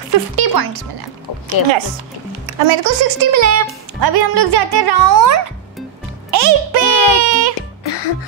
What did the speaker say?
50 points मिले। Okay. Yes, अब मेरे को 60 मिले हैं। अभी हम लोग जाते हैं राउंड 8 पे।